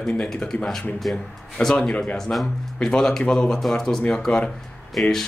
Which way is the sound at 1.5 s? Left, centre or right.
Centre.